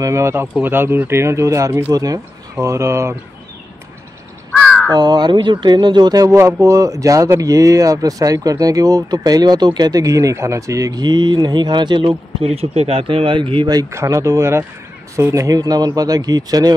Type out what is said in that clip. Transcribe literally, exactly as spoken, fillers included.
मैं, मैं बता, आपको बता दूँ, ट्रेनर जो होते हैं आर्मी के होते हैं, और आर्मी जो ट्रेनर जो होते हैं वो आपको ज़्यादातर ये प्रिस्क्राइब करते हैं कि वो तो पहली बात तो वो कहते हैं घी नहीं खाना चाहिए, घी नहीं खाना चाहिए। लोग चोरी छुपे खाते हैं भाई घी, भाई खाना तो वगैरह सो नहीं उतना बन पाता, घी चने।